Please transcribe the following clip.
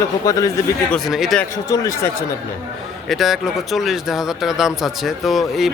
1,45,000 দিয়ে বিক্রি করছেন, এটা 140 চাচ্ছেন আপনি। এটা 1,40,000 টাকা দাম চাচ্ছে। তো এই।